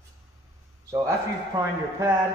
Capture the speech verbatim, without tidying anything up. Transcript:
So after you've primed your pad,